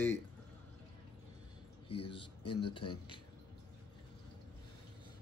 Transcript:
He is in the tank.